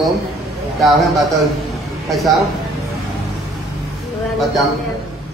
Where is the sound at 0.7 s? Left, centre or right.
Centre.